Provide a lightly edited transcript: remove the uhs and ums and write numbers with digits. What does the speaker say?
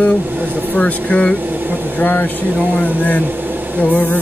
As the first coat, we'll put the dryer sheet on and then go over.